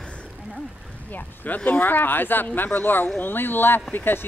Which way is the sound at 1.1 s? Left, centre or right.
Left.